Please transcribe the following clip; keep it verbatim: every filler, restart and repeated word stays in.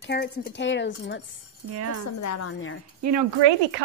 Carrots and potatoes, and let's put Yeah. some of that on there. You know, gravy.